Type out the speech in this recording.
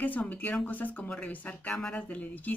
Que se omitieron cosas como revisar cámaras del edificio.